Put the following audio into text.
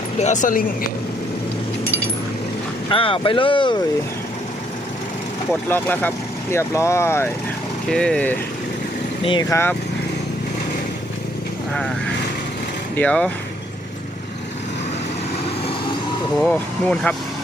เหลือสลิง ไปเลย ปลดล็อกแล้วครับ เรียบร้อย โอเค นี่ครับ เดี๋ยว โอ้โห นู่นครับ